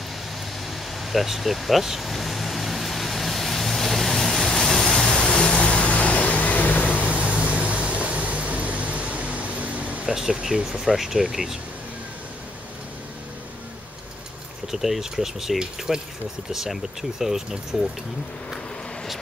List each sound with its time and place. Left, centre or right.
0.7 s vehicle: centre
5.6 s vehicle: left
7.1 s a sound: right
10.0 s speech: centre
14.7 s speech: centre
17.2 s speech: centre